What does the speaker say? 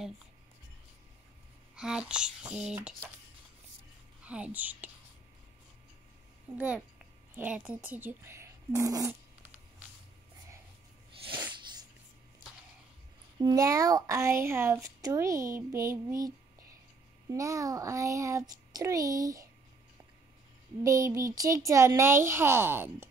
Hatched. Look, here to teach you. Now I have three baby chicks on my head.